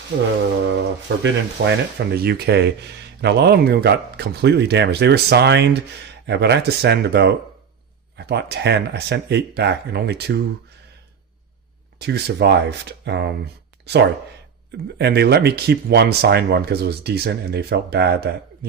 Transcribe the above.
Forbidden Planet from the UK, and a lot of them got completely damaged. They were signed, but I had to send about, I bought 10, I sent 8 back, and only two survived. Sorry. And they let me keep one signed one because it was decent, and they felt bad that,